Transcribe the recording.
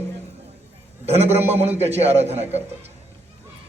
धनब्रह्म म्हणून त्याची आराधना करतात.